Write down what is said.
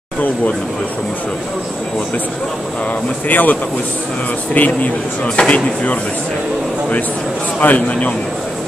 Что угодно, по большому счету. Вот, то есть материалы такой средней твердости. То есть сталь на нем.